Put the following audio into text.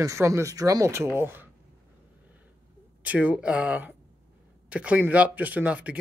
From this Dremmel tool to clean it up just enough to get